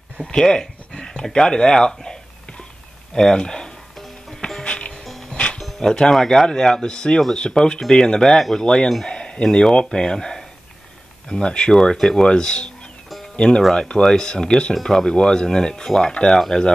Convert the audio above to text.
Okay, I got it out, and by the time I got it out, the seal that's supposed to be in the back was laying in the oil pan. I'm not sure if it was in the right place. I'm guessing it probably was, and then it flopped out as I